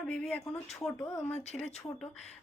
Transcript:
Baby এখনও ছোটো, আমার ছেলে ছোটো।